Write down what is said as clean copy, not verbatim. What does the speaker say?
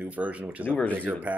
New version, which is a bigger pack.